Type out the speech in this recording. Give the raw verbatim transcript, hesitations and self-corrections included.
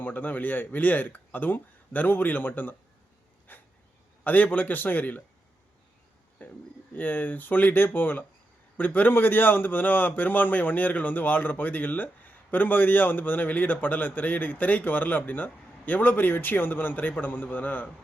மட்டும்தான் வெளியாக வெளியாயிருக்கு. அதுவும் தருமபுரியில் மட்டும்தான். அதே போல் கிருஷ்ணகிரியில் சொல்லிகிட்டே போகலாம். இப்படி பெரும்பகுதியாக வந்து பார்த்தீங்கன்னா பெரும்பான்மை வன்னியர்கள் வந்து வாழ்கிற பகுதிகளில் பெரும்பகுதியாக வந்து பார்த்தீங்கன்னா வெளியிடப்படலை, திரையிடு திரைக்கு வரல அப்படின்னா எவ்வளோ பெரிய வெற்றியை வந்து பார்த்தீங்கன்னா திரைப்படம் வந்து பார்த்தீங்கன்னா.